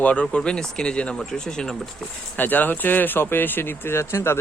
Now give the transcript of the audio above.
Order করবেন স্ক্রিনে যে নাম্বারটি রয়েছে সেই নাম্বারটিতে। হ্যাঁ, যারা হচ্ছে শপে এসে নিতে যাচ্ছেন তাদের।